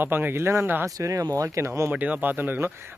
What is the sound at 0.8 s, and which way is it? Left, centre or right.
Speech, right.